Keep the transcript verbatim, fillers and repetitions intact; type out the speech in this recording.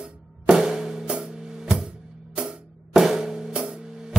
(no speech)